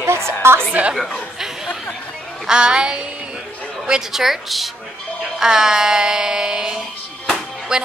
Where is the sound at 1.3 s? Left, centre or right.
Centre.